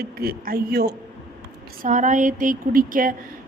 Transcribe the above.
ஐயோ. சாராயத்தைக் குடிக்க.